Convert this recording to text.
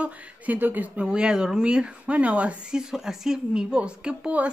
Siento que me voy a dormir. Bueno, así es mi voz. ¿Qué puedo hacer?